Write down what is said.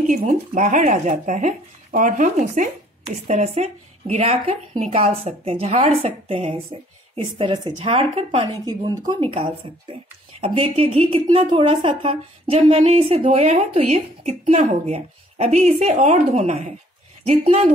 की बूंद बाहर आ जाता है और हम उसे इस तरह से गिराकर निकाल सकते हैं, झाड़ सकते हैं। इसे इस तरह से झाड़ कर पानी की बूंद को निकाल सकते हैं। अब देखिए घी कितना थोड़ा सा था, जब मैंने इसे धोया है तो ये कितना हो गया। अभी इसे और धोना है, जितना।